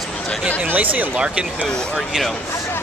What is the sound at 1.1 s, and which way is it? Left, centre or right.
Speech, right.